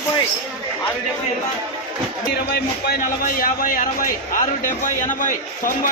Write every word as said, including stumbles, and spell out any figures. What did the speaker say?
డెబ్బై ఆరు డెబ్బై ఇరవై ముప్పై నలభై యాభై అరవై ఆరు డెబ్బై ఎనభై తొంభై.